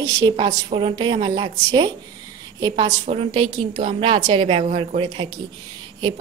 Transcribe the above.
সেই পাঁচফোড়নটাই আমার লাগছে। এই পাঁচফোড়নটাই কিন্তু আমরা আচারে ব্যবহার করে থাকি। এই